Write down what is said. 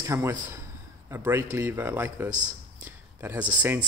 Come with a brake lever like this that has a sensor.